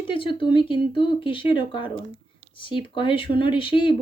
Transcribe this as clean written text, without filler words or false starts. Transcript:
তুমি কিন্তু কিসেরও কারণ? শিব কহে, শুনো ঋষি।